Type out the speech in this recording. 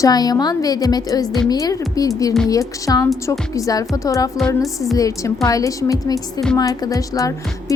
Can Yaman ve Demet Özdemir birbirine yakışan çok güzel fotoğraflarını sizler için paylaşım etmek istedim arkadaşlar.